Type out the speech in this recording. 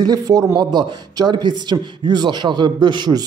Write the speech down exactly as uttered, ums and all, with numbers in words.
Formada gəlib heç kim yüz aşağı, beş yüz.